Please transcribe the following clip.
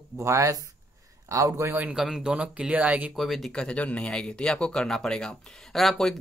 Voice outgoing और incoming दोनों clear आएगी, कोई भी दिक्कत है जो नहीं आएगी। तो ये आपको करना पड़ेगा। अगर आपको